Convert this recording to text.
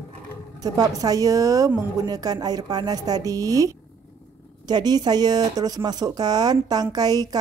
Sebab saya menggunakan air panas tadi, jadi saya terus masukkan tangkai.